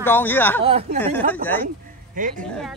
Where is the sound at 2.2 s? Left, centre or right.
Right.